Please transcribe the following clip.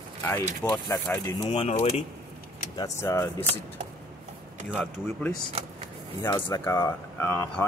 I bought like the new one already. That's the seat you have to replace. It has like a.